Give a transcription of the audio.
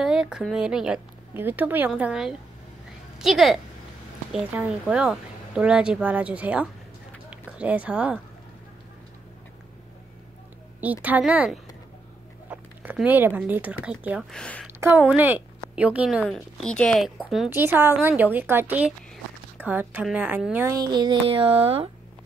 금요일은 유튜브 영상을 찍을 예정이고요. 놀라지 말아주세요. 그래서 2탄은 금요일에 만들도록 할게요. 그럼 오늘 여기는 이제 공지사항은 여기까지. 그렇다면 안녕히 계세요.